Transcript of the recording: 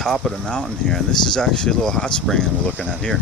Top of the mountain here, and this is actually a little hot spring that we're looking at here.